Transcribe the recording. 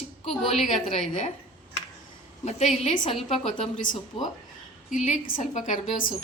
ಚಿಕ್ಕ ಗೋಲಿ ಗಾತ್ರ ಇದೆ. ಮತ್ತು ಇಲ್ಲಿ ಸ್ವಲ್ಪ ಕೊತ್ತಂಬರಿ ಸೊಪ್ಪು, ಇಲ್ಲಿ ಸ್ವಲ್ಪ ಕರಿಬೇವು ಸೊಪ್ಪು.